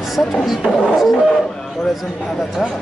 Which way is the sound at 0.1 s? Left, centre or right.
Centre.